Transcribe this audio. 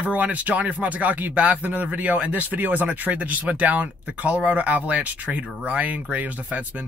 Everyone, it's Johnny from Hockey back with another video, and this video is on a trade that just went down. The Colorado Avalanche trade Ryan Graves, defenseman,